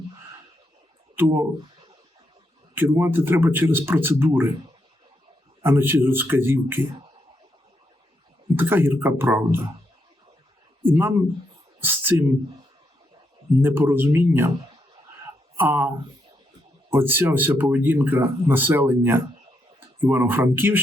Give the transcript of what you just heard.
То керувати треба через процедури, а не через вказівки. Така гірка правда. І нам з цим непорозумінням, а оця вся поведінка населення Івано-Франківщини.